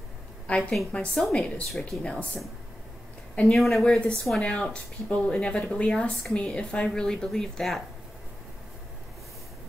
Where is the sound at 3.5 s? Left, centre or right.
Centre.